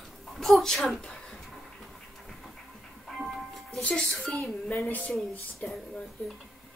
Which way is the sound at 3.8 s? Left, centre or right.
Centre.